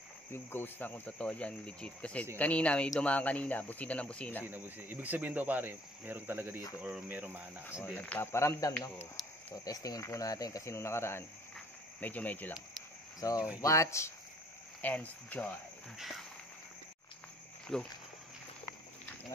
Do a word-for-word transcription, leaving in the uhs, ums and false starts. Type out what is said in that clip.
Yung ghost na kung totoo dyan, legit. Kasi Kasi nga. Kanina, may dumaan kanina, busina ng busina. Busina, busina. Ibig sabihin daw pare, meron talaga dito or meron mga Oh, na-accident. nagpaparamdam, no? Oo. So, testingin po natin kasi nung nakaraan, medyo-medyo lang. So, watch and enjoy. Go.